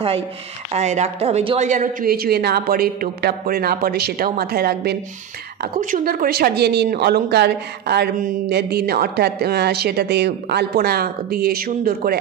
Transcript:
মাথায় রাখতে হবে। জল যেন চুয়ে চুয়ে না পড়ে, টোপটাপ করে না পড়ে, সেটাও মাথায় রাখবেন। খুব সুন্দর করে সাজিয়ে নিন অলংকার আর দিন, অর্থাৎ সেটাতে আলপনা দিয়ে সুন্দর করে।